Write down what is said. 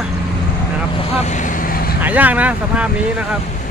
นะครับสภาพ หายากนะสภาพนี้นะครับ